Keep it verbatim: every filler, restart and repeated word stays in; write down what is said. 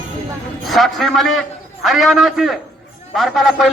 साक्षी मलिक हरियाणाची, भारताला पहिलं.